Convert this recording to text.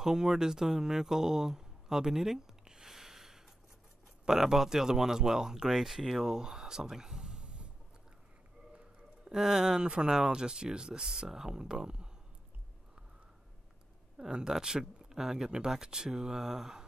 Homeward is the miracle I'll be needing. But I bought the other one as well. Great Heal something. And for now I'll just use this Homeward Bone. And that should get me back to